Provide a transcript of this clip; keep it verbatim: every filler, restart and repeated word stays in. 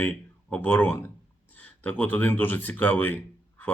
Оборони. Так от, один дуже цікавий.